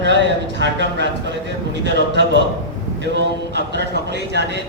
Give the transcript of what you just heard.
রায়, আমি ঝাড়গ্রাম রাজ কলেজের গণিতের অধ্যাপক এবং আপনারা সকলেই জানেন।